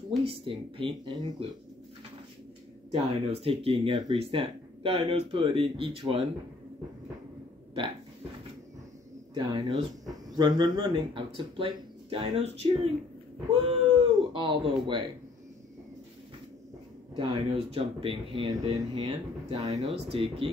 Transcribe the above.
Wasting paint and glue. Dinos taking every snack. Dinos putting each one back. Dinos run, run, running out to play. Dinos cheering, woo, all the way. Dinos jumping hand in hand. Dinos digging.